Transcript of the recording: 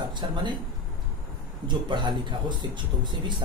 साक्षर माने जो पढ़ा लिखा हो, शिक्षित हो, उसे भी।